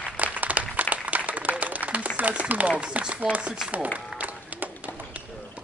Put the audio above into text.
2 sets to love, 6-4, 6-4.